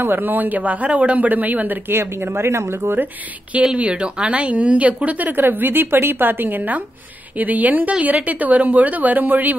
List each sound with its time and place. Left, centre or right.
0.0 s a woman's voice: right
1.9 s speech: right
3.7 s a woman's voice: right